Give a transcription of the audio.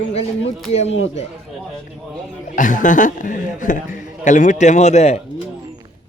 খালি মুটিয়ে মুহূর্তে। খালি মুঠে মদে।